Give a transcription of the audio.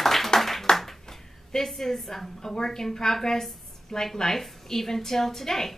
This is a work in progress, like life, even till today.